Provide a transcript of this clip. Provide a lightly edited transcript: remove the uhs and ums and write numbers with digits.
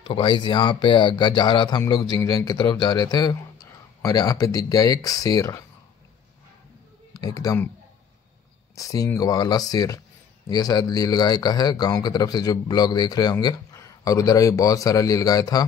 तो गाइस यहाँ पे जा रहा था हम लोग जिंगजिंग की तरफ जा रहे थे और यहाँ पे दिख गया एक शेर, एकदम सींग वाला शेर। ये शायद नीलगाय का है, गांव की तरफ से जो ब्लॉग देख रहे होंगे। और उधर अभी बहुत सारा नीलगाय था।